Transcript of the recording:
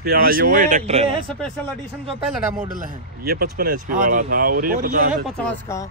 वाला ये वही ट्रैक्टर है। ये है स्पेशल एडिशन जो पहला मॉडल है। ये 55 HP वाला था और ये है 50 का।